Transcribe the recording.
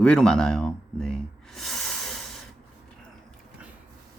의외로 많아요. 네.